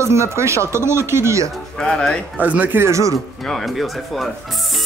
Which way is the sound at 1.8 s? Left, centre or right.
Centre.